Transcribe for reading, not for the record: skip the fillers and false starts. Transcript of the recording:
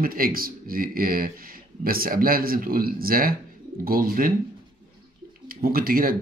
Eggs، بس قبلها لازم تقول the golden. ممكن تجي لك.